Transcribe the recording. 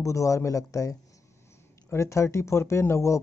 बुधवार में लगता है। और ये 34 पे नौवा।